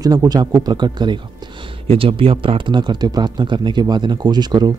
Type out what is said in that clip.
ना कुछ आपको प्रकट करेगा। या जब भी आप प्रार्थना करते हो, प्रार्थना करने के बाद है ना कोशिश करो।